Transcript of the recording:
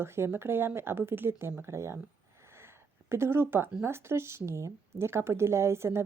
Глухими краями або відлітними краями. Підгрупа настрочні, яка поділяється на